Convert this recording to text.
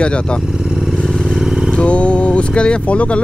जाता, तो उसके लिए फॉलो कर लो।